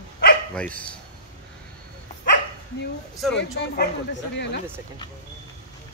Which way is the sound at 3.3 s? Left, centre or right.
Left.